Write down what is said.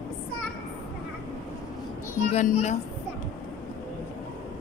Ang ganda.